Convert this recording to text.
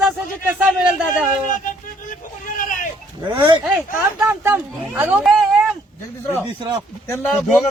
सहजासहजी कसा मिळेल दादा हो? ए, थांब थांब थांब, अगो ए, एम. त्यांना.